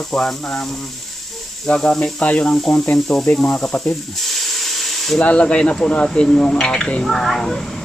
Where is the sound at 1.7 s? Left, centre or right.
Left.